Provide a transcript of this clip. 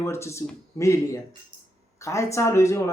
वरचीच मेली या. काय चालू आहे जेवण?